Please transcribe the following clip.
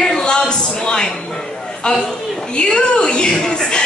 Loves one of you, yes.